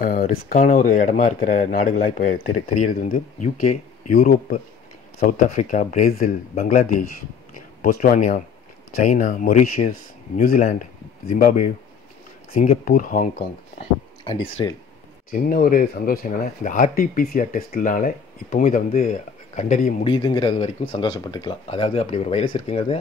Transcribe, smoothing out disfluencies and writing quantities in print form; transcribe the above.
ரிஸ்க்கான ஒரு இடமா இருக்கிற நாடுகளாக இப்போ தெரிகிறது வந்து UK, Europe, South Africa, Brazil, Bangladesh, Botswana, China, Mauritius, New Zealand, Zimbabwe, Singapore, Hong Kong and Israel. சின்ன ஒரு சந்தோஷம் என்னென்னா, இந்த RT-PCR டெஸ்ட்னால இப்போவும் இதை வந்து கண்டறிய முடியுதுங்கிறது வரைக்கும் சந்தோஷப்பட்டுக்கலாம். அதாவது அப்படி ஒரு வைரஸ் இருக்குங்கிறது.